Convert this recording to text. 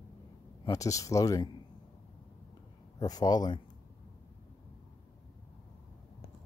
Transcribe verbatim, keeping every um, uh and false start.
Not just floating or falling.